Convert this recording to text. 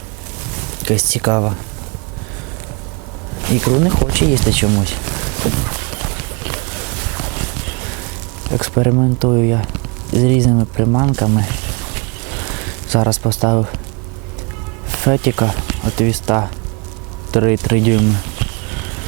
Якась цікава. Ікру не хоче їсти чомусь. Експериментую я з різними приманками. Зараз поставив фетіка от віста 3,3 дюйми.